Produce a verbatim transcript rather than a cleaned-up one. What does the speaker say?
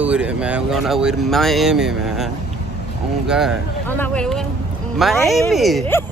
With it, man. We on our way to Miami, man. Oh God. On our way to what? Miami. Miami.